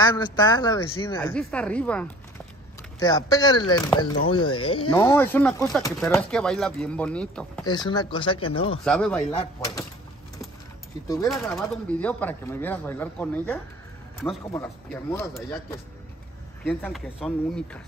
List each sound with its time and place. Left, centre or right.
0.0 s speech: centre
4.4 s speech: left
4.7 s speech: centre
8.8 s speech: centre
9.2 s speech: centre
11.1 s speech: centre